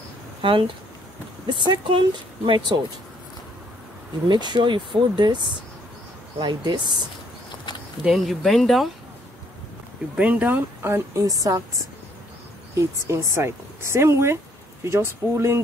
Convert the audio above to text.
And the second method, you make sure you fold this like this, then you bend down and insert it inside. Same way, you just pull in.